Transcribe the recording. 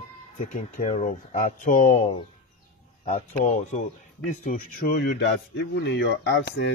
Taken care of at all, at all. So this to show you that even in your absence.